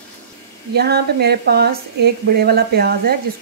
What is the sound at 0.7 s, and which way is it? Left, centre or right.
Speech, right.